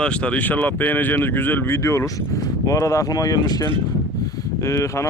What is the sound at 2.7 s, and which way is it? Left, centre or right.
Speech, left.